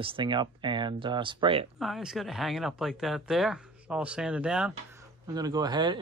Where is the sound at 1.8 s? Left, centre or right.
Centre.